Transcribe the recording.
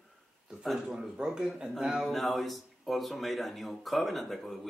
The first one was broken, and now it's also made a new covenant, because we